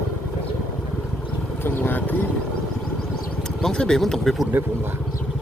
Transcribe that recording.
จังหวะที่ น้องเสเดมันต้องไปพุ่นได้ผมว่า